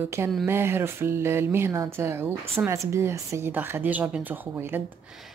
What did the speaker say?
كان ماهر في المهنة نتاعو. سمعت به السيدة خديجة بنت خويلد.